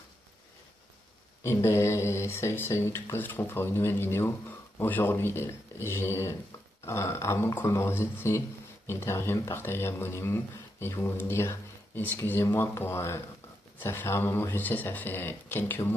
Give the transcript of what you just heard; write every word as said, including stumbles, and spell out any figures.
Et ben salut salut tout le monde, se retrouve pour une nouvelle vidéo. Aujourd'hui, j'ai euh, avant de commencer, mettez un j'aime, partagez, abonnez-vous. Et je vais vous dire, excusez-moi pour euh, ça fait un moment, je sais, ça fait quelques mois.